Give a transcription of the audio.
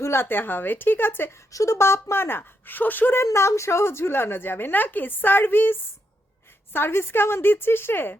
ঝুলাতে হবে, ঠিক আছে? শুধু বাপ মা না, শ্বশুরের নাম সহ ঝুলানো যাবে নাকি? সার্ভিস সার্ভিস কেমন দিচ্ছিস রে?